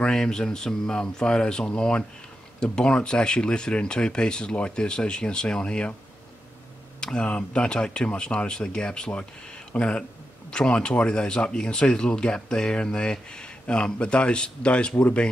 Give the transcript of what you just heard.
And some photos online. The bonnet's actually lifted in two pieces like this, as you can see on here. Don't take too much notice of the gaps. Like, I'm going to try and tidy those up. You can see there's a little gap there and there, but those would have been